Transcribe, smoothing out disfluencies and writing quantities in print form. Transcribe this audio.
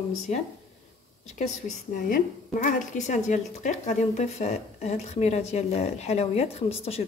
مزيان. الكاس ويسناين. مع هاد الكيسان ديال الدقيق غادي نضيف هاد الخميره ديال الحلويات 15.